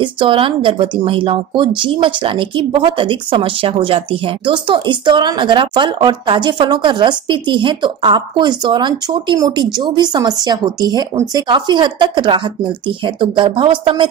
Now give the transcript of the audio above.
इस दौरान गर्भवती महिलाओं को जी मचलाने की बहुत अधिक समस्या हो जाती है। दोस्तों, इस दौरान अगर आप फल और ताजे फलों का रस पीती हैं तो आपको इस दौरान छोटी मोटी जो भी समस्या होती है उनसे काफी हद तक राहत मिलती है। तो गर्भावस्था में